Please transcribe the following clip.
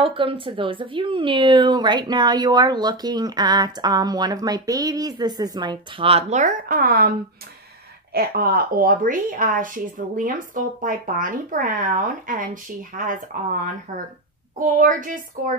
Welcome to those of you new. Right now you are looking at one of my babies. This is my toddler, Aubrey. She's the Liam Sculpt by Bonnie Brown, and she has on her gorgeous, gorgeous